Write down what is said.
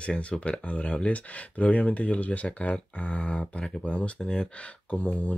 Sean súper adorables, pero obviamente yo los voy a sacar para que podamos tener como un